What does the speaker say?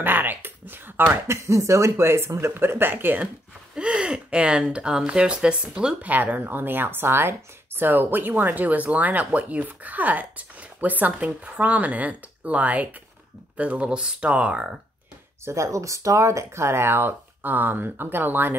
Dramatic. All right. So anyways, I'm going to put it back in. And there's this blue pattern on the outside. So what you want to do is line up what you've cut with something prominent like the little star. So that little star that cut out, I'm going to line it